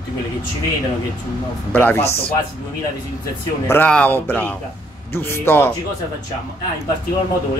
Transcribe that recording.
Tutti quelli che ci vedono, che ci hanno fatto quasi 2000 visualizzazioni. Bravo, bravo. Giusto. E oggi cosa facciamo? Ah, in particolar modo.